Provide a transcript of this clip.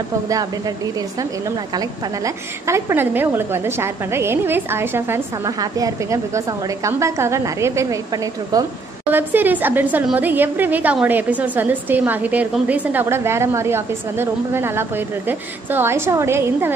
போகுது அப்படின்ற டீட்டெயில்ஸ் தான் இன்னும் நான் கலெக்ட் பண்ணலை. கலெக்ட் பண்ணதுமே உங்களுக்கு வந்து ஷேர் பண்ணுறேன். எனிவேஸ் ஆயிஷா ஃபேன்ஸ் செம்ம ஹாப்பியாக இருப்பீங்க. Because அவங்களுடைய கம்பேக்காக நிறைய பேர் வெயிட் பண்ணிட்டு இருக்கோம். வெப் சீரிஸ் அப்படின்னு சொல்லும்போது எவ்ரி வீக் அவங்களோட எபிசோட்ஸ் வந்து ஸ்ட்ரீம் ஆகிட்டே இருக்கும். ரீசெண்டாக கூட வேற மாதிரி ஆஃபீஸ் வந்து ரொம்பவே நல்லா போயிட்டு இருக்கு. ஸோ ஆயிஷாவுடைய இந்த